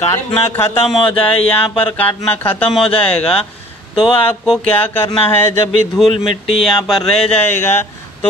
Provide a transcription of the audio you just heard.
काटना ख़त्म हो जाए, यहाँ पर काटना ख़त्म हो जाएगा तो आपको क्या करना है, जब भी धूल मिट्टी यहाँ पर रह जाएगा तो।